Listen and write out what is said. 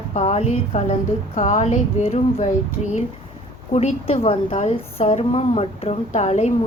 பாலில் கலந்து காலை வெறும் வயிற்றில் குடித்து வந்தால் சருமம் மற்றும் தலைமுடி.